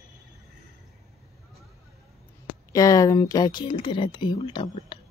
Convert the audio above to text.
क्या तुम क्या खेलते रहते हो उल्टा पुल्टा।